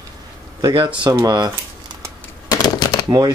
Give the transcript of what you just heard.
They got some moist.